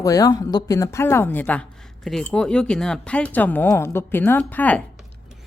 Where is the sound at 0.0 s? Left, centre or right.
Centre.